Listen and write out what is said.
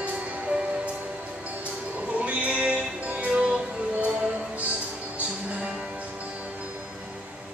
Hold me in your arms tonight.